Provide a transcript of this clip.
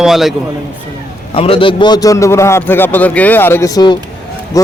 আলাইকুম। আমরা দেখবো চণ্ডীপুর হাট থেকে আপনাদেরকে আরো কিছু।